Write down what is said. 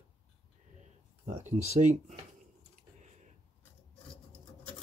that I can see.